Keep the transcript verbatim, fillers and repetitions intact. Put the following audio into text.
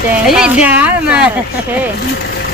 Ấy đá mà.